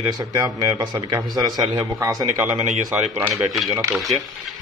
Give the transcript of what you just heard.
देख सकते हैं आप, मेरे पास अभी काफ़ी सारे सेल है, वो कहाँ से निकाला मैंने, ये सारी पुरानी बैटरी जो ना तोड़ के।